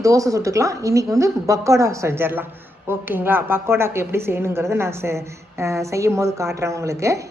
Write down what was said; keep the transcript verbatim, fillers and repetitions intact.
தோசை சுட்டுக்கலாம். இன்றைக்கி வந்து பக்கோடா செஞ்சிடலாம், ஓகேங்களா? பக்கோடாக்கு எப்படி செய்யணுங்கிறத நான் செ செய்யும் போது காட்டுறேன் உங்களுக்கு.